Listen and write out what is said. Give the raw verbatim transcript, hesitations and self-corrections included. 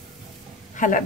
هلا.